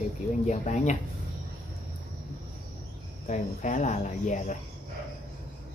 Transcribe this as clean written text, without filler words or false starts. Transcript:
Theo kiểu An Giang tán nha. Cây cũng khá là già rồi.